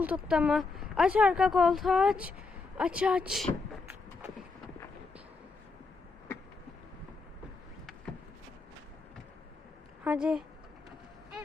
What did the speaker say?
Koltukta mı? Aç arka koltuğu aç. Aç aç. Hadi.